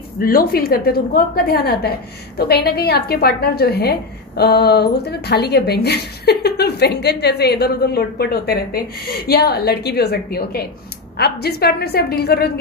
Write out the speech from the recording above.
Low feel करते हैं तो उनको आपका ध्यान आता है। तो कहीं ना कहीं आपके पार्टनर जो है बोलते हैं ना थाली के बैंगन बैंगन जैसे इधर उधर लोटपोट होते रहते हैं, या लड़की भी हो सकती है। ओके, आप जिस पार्टनर से आप डील कर रहे हो।